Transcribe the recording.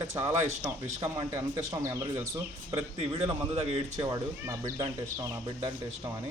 చాలా ఇష్టం. రిషికమ్మ అంటే ఎంత ఇష్టం మీ అందరికీ తెలుసు. ప్రతి వీడియోలో మందు దగ్గర ఏడ్చేవాడు, నా బిడ్డ అంటే ఇష్టం, నా బిడ్డ అంటే ఇష్టం అని.